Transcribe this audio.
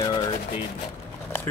There are indeed two.